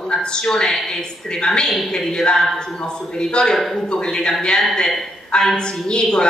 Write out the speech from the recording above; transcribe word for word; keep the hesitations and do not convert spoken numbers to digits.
Un'azione estremamente rilevante sul nostro territorio, al punto che Legambiente ha insignito la